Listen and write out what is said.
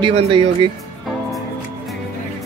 बन रही होगी।